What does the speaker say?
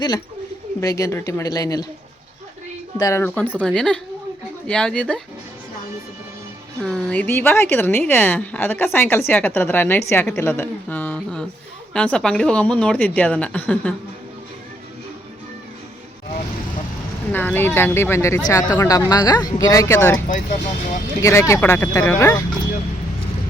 ಇಲ್ಲ, ಬೆಳಗ್ಗೆ ರೊಟ್ಟಿ ಮಾಡಿಲ್ಲ, ಏನಿಲ್ಲ. ದಾರ ನೋಡ್ಕೊಂತ ಕೂತ್ಕೊಂಡೇನ. ಯಾವ್ದಿದು? ಹಾಂ, ಇದು ಇವಾಗ ಹಾಕಿದ್ರ ಈಗ, ಅದಕ್ಕೆ ಸಾಯಂಕಾಲ ಸಿಗಾಕತ್ತಿರ, ನೈಟ್ ಸಿಗಾಕತ್ತಿಲ್ಲ ಅದು. ಹಾಂ, ನಾನು ಸ್ವಲ್ಪ ಅಂಗಡಿ ಹೋಗೋ ಮುಂದೆ ನೋಡ್ತಿದ್ದೆ ಅದನ್ನು. ನಾನು ಇಲ್ಲಿ ಅಂಗಡಿ ಬಂದೆ ರೀ ಚಾ ತೊಗೊಂಡು. ಅಮ್ಮಾಗ ಗಿರಾಕಿ ಅದಾವ್ರಿ, ಗಿರಾಕಿ ಕೊಡಾಕತ್ತಾರೆ ಅವರು.